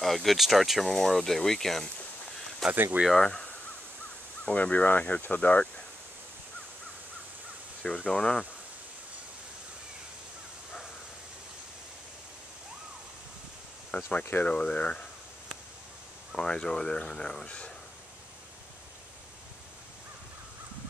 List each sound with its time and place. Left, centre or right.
0.0 s speech: centre
2.7 s speech: right
4.5 s speech: left
7.8 s speech: centre
13.9 s speech: left
14.4 s speech: centre
16.3 s speech: centre